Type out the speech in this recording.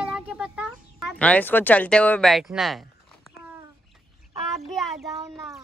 के पता। हाँ, इसको चलते हुए बैठना है। हाँ, आप भी आ जाओ ना।